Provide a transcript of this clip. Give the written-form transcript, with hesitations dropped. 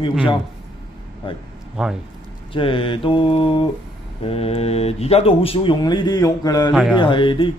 妙針，係。即係都而家都好少用呢啲玉㗎啦，呢啲係啲。